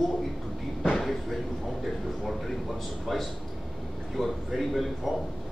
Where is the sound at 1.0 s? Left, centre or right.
Centre.